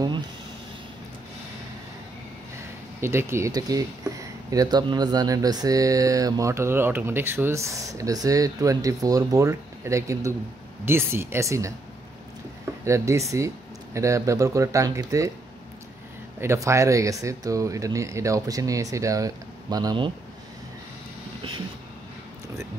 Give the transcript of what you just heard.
এটা কি, এটা তো আপনারা জানেন, এটা হচ্ছে মোটরের অটোমেটিক সুইচ। এটা হচ্ছে 24 ভোল্ট, এটা কিন্তু ডিসি, এসি না, এটা ডিসি। এটা ব্যবহার করে টাঙ্কিতে এটা ফায়ার হয়ে গেছে, তো এটা নিয়ে এটা অফিসে নিয়ে এসে এটা বানাবো।